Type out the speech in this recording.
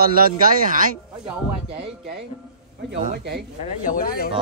Lên cái Hải. Có dù à chị, có dù á chị. Lấy dù, lấy dù.